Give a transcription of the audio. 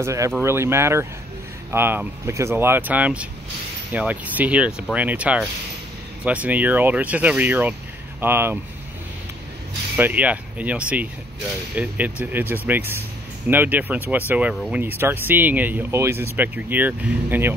Ever really matter, because a lot of times, you know, like you see here, it's a brand new tire. It's less than a year old, or it's just over a year old. But yeah, and you'll see it just makes no difference whatsoever. When you start seeing it, you always inspect your gear, and you